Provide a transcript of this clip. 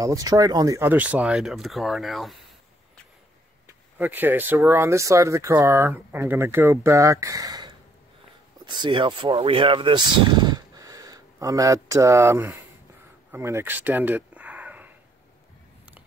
Let's try it on the other side of the car now. Okay, so we're on this side of the car. I'm going to go back. Let's see how far we have this. I'm going to extend it.